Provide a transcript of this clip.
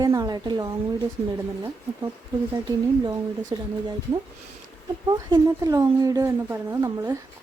നാളായിട്ട് long videos ഒന്നും ഇടുന്നില്ല. അപ്പോൾ പുതിയതായിട്ട് ഇനിയും ലോങ് വീഡിയോസ് ഇടാമെന്ന് വിചാരിക്കുന്നു. അപ്പോൾ ഇന്നത്തെ ലോങ് വീഡിയോ എന്ന് പറയുന്നത് നമ്മൾ